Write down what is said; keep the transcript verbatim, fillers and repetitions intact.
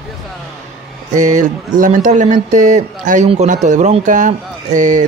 Eh, lamentablemente hay un conato de bronca. Eh,